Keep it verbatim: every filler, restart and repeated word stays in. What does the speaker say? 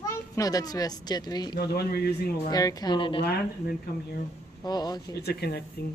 No, that's WestJet. We No, the one we're using will land, Air Canada. Will land and then come here. Oh, okay. It's a connecting.